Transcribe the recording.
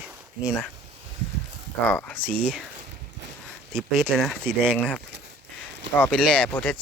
นี่นะ ก็สีปี๊ดเลยนะ สีแดงนะครับ ก็เป็นแร่โพแทส